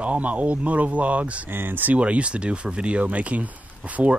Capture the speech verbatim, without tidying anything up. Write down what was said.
All my old motovlogs and see what I used to do for video making before.